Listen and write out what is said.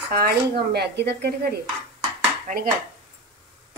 ପାଣି କ'ଣ ମ୍ୟାଗି ତରକାରୀ କରିବେ? ପାଣି କାଇଁ?